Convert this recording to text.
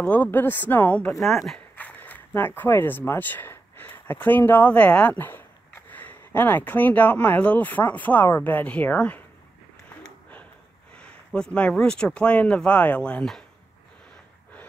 A little bit of snow, but not quite as much. I cleaned all that, and I cleaned out my little front flower bed here with my rooster playing the violin.